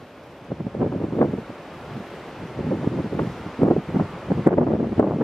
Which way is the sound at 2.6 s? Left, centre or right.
Centre.